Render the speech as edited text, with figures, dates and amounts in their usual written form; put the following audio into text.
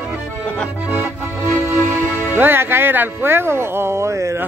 No voy a caer al fuego. Oh, era.